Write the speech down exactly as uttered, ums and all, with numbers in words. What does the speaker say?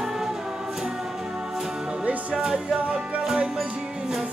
No deixa lloc a la imaginació.